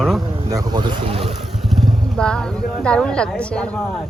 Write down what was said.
দেখো কত সুন্দর, বাহ, দারুণ লাগছে।